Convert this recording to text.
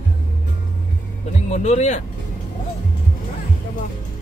Mending mundur ya.